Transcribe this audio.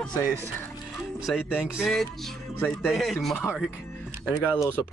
Say thanks. Bitch. Say thanks to Mark. And we got a little surprise.